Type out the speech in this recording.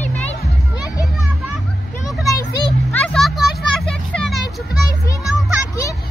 Vim aqui gravar aqui no Crenzinho, mas só que hoje vai ser diferente. O Crenzinho não tá aqui.